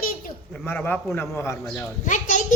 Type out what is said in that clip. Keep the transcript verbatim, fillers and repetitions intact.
મારા બાપુના મોહારમાં જવાનું.